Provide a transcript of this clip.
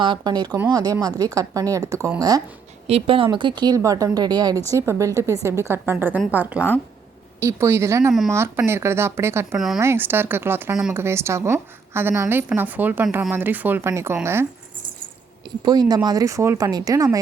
Mark பண்ணியிருக்கோமோ அதே மாதிரி cut பண்ணி எடுத்துக்கோங்க. இப்போ நமக்கு கீழ் பாட்டம் ரெடி ஆகிடுச்சு. இப்போ பெல்ட் பீஸ் எப்படி கட் பண்ணுறதுன்னு பார்க்கலாம். இப்போ இதில் நம்ம மார்க் பண்ணியிருக்கிறத அப்படியே கட் பண்ணோம்னா எக்ஸ்ட்ரா இருக்க கிளாத்லாம் நமக்கு வேஸ்ட் ஆகும். அதனால் இப்போ நான் ஃபோல்ட் பண்ணுற மாதிரி ஃபோல்ட் பண்ணிக்கோங்க. இப்போது இந்த மாதிரி ஃபோல்ட் பண்ணிவிட்டு நம்ம